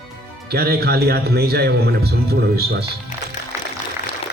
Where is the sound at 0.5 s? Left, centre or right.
Right.